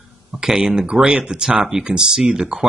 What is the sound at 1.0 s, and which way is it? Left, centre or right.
Speech, right.